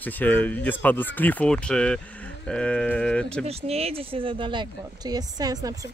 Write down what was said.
Czy się nie spadł z klifu, czy Czy też nie jedzie się za daleko? Czy jest sens na przykład?